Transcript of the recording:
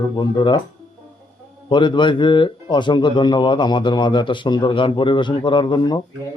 বন্ধুরা, ফরিদ ভাইকে অসংখ্য ধন্যবাদ আমাদের মাঝে একটা সুন্দর গান পরিবেশন করার জন্য।